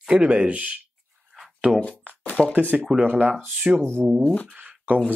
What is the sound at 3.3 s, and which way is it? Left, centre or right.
Speech, centre.